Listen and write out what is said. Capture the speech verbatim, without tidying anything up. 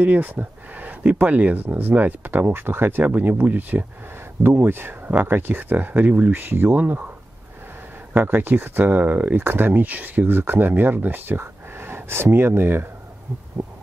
Интересно и полезно знать, потому что хотя бы не будете думать о каких-то революционах, о каких-то экономических закономерностях смены.